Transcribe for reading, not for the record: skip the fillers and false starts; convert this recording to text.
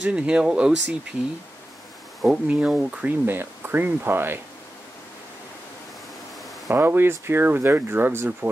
Hill OCP oatmeal cream pie. Always pure without drugs or poison.